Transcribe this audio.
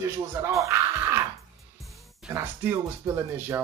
Visuals at all. Ah! And I still was feeling this, y'all.